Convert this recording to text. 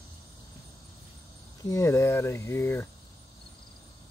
Get out of here.